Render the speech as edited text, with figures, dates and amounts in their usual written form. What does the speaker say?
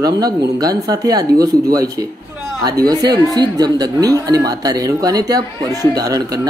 પરશુરામના ગુણગાન સાથે આ દિવસ ઉજવાય છે. આ દિવસે ઋષિ જમદગ્નિ અને માતા રેણુકાને ત્યાં પરશુ ધારણ કરનાર.